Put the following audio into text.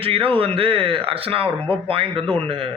இரவு வந்து அர்ச்சனா ரொம்ப பாயிண்ட் வந்து ஒன்று.